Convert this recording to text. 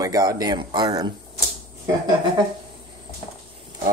My goddamn arm.